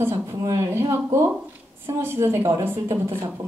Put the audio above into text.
작품을 해왔고 승호 씨도 되게 어렸을 때부터 작품.